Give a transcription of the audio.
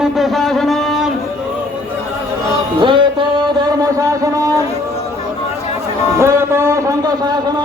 শাসনম, জয়ত ধর্ম শাসনম, জয়ত সংঘ শাসনম।